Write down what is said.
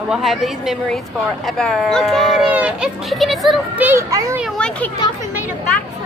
We'll have these memories forever. Look at it. It's kicking its little feet. Earlier, one kicked off and made a backflip.